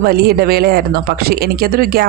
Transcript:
വലിയ ഇടവേളയായിരുന്നു. പക്ഷേ എനിക്കതൊരു ഗ്യാപ്പ്.